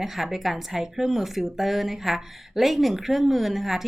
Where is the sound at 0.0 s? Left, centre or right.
Centre.